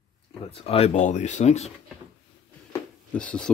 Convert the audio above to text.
Let's eyeball these things. This is the